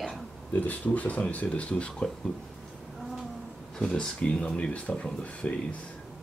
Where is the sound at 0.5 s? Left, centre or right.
Left.